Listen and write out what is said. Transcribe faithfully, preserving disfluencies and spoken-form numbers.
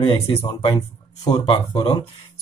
Exercise one point four பார்க்க போகிறோம்.